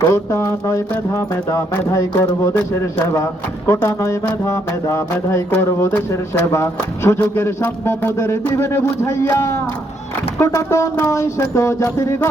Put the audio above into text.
কোটা নয় মেধা মেধা মেধাই করব দেশের সেবা, কোটা নয় মেধা মেধা মেধাই করব দেশের সেবা। সুযোগের সাম্য মোদের দিবেন বুঝাইয়া, কোটা তো নয় সে তো জাতির।